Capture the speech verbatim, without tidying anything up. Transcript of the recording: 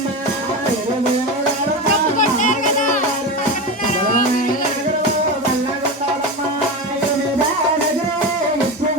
Cup కొట్టారు కదా. పక్కన.